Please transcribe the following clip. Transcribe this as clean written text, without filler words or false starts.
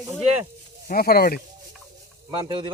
হ্যাঁ, ফাটাফাটি।